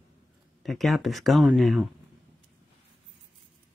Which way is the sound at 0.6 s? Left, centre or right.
Centre.